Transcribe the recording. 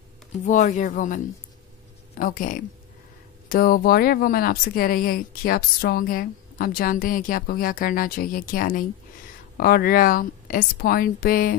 Warrior woman, okay, तो warrior woman आपसे कह रही है कि आप स्ट्रॉन्ग हैं, आप जानते हैं कि आपको क्या करना चाहिए क्या नहीं, और इस पॉइंट पे।